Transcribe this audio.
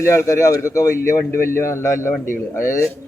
ആൾക്കാർ അവർക്കൊക്കെ വലിയ വണ്ടി, വലിയ നല്ല നല്ല വണ്ടികൾ, അതായത്.